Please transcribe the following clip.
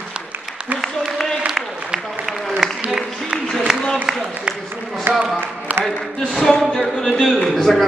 We're so thankful Estamos agradecidos that Jesus loves us. Que Jesús nos ama. This song they're going to do. Esa.